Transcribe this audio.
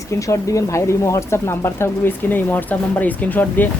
Screenshot দিবেন, ভাইয়ের imo WhatsApp number থাকবে স্ক্রিনে, ইমো হোয়াটসঅ্যাপ নাম্বারে স্ক্রিনশট দিয়ে।